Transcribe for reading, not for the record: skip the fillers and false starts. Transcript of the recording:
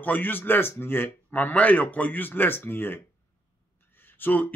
Kan useless nìyẹn, màmá èèyàn kan useless nìyẹn. So.